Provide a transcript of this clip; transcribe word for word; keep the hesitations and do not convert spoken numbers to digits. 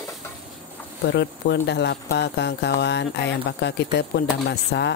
Perut pun dah lapar kawan-kawan, ayam bakar kita pun dah masak.